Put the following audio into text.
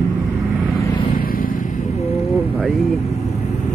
ओ भाई।